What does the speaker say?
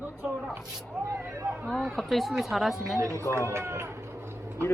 아, 갑자기 수비 잘하시네. 그러니까.